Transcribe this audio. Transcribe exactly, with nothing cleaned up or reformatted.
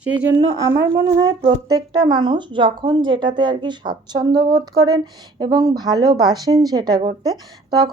সেই জন্য আমার মনে হয় প্রত্যেকটা মানুষ যখন যেটাতে আর কি স্বাচ্ছন্দ্য বোধ করেন এবং ভালোবাসেন সেটা করতে, তখন।